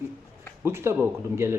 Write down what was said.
Bu kitabı okudum. Gelir.